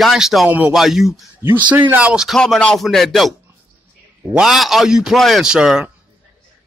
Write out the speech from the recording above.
Gangster on me while you seen I was coming off in that dope. Why are you playing, sir?